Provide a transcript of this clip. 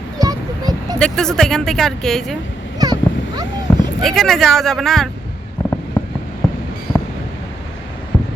দেখতেছো তো এখান থেকে আর কি, এই যে এখানে যাওয়া যাবে না আর।